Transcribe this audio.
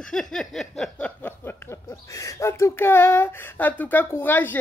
En tout cas, courage.